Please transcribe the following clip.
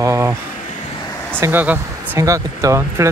생각했던.